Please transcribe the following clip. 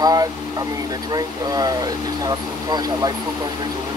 Hot. I mean, the drink is not a fruit punch. I like fruit punch drinks a little.